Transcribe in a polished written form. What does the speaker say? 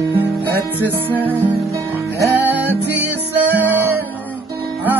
Ɛte sɛ, ɛte sɛ.